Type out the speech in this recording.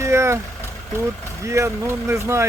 Тут є, ну не знаю.